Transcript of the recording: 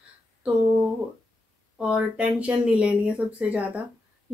तो और टेंशन नहीं लेनी है सबसे ज़्यादा।